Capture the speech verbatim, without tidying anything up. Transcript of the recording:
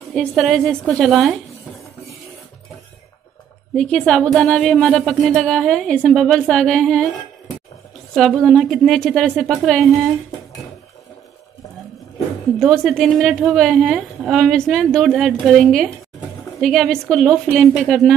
इस तरह से इसको चलाएं। देखिए साबूदाना भी हमारा पकने लगा है, इसमें बबल्स आ गए हैं। साबूदाना कितने अच्छी तरह से पक रहे हैं। दो से तीन मिनट हो गए हैं। अब हम इसमें दूध ऐड करेंगे। ठीक है, अब इसको लो फ्लेम पे करना।